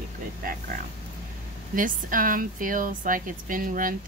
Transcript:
A good background. This feels like it's been run